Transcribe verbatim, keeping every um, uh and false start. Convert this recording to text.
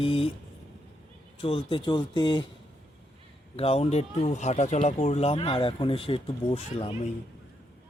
চলতে চলতে গ্রাউন্ডে একটু হাঁটাচলা করলাম, আর এখন এসে একটু বসলাম। এই।